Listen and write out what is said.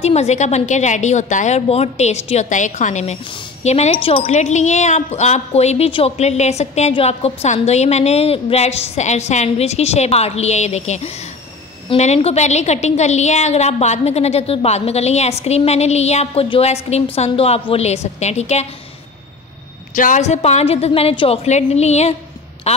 ही मज़े का बनके रेडी होता है और बहुत टेस्टी होता है ये खाने में। ये मैंने चॉकलेट लिए हैं, आप कोई भी चॉकलेट ले सकते हैं जो आपको पसंद हो। ये मैंने ब्रेड सैंडविच की शेप काट लिया है, ये देखें मैंने इनको पहले ही कटिंग कर लिया है। अगर आप बाद में करना चाहते हो तो बाद में कर लेंगे। आइसक्रीम मैंने ली है, आपको जो आइसक्रीम पसंद हो आप वो ले सकते हैं, ठीक है। 4 से 5 अदद मैंने चॉकलेट ली है।